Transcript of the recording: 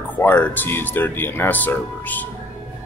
Required to use their DNS servers.